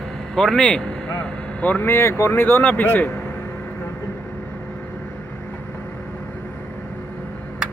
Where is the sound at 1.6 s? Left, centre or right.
Left.